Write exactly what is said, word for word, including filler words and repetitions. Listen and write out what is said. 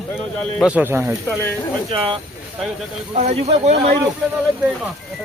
ત્રણસો ચાલીસ. બસો સાઠ. પિસ્તાલીસ, પચાસ, ત્રણસો છેતાલીસ. રાજુભાઈ, કોઈ માર્યું?